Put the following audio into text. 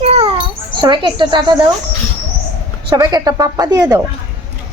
সবাইকে একটা টাটা দাও, সবাইকে একটা পাপ্পা দিয়ে দাও।